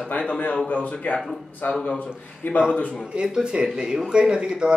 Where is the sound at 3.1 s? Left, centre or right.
Right.